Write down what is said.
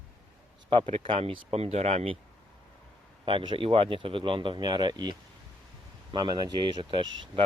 Z paprykami, z pomidorami. Także i ładnie to wygląda w miarę i mamy nadzieję, że też da.